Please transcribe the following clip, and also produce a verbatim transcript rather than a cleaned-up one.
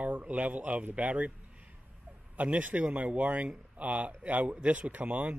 Level of the battery. Initially, when my wiring, uh, I, this would come on.